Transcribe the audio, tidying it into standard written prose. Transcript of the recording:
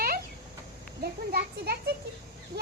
দেখুন যাচ্ছে যাচ্ছে। কি।